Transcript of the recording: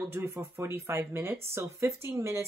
We'll do it for 45 minutes. So 15 minutes.